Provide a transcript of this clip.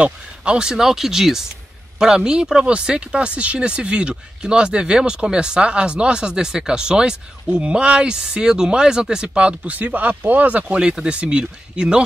Há um sinal que diz, para mim e para você que está assistindo esse vídeo, que nós devemos começar as nossas dessecações o mais cedo, o mais antecipado possível após a colheita desse milho e não